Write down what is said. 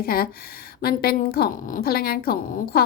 นะคะ มันเป็นของพลังงานของความ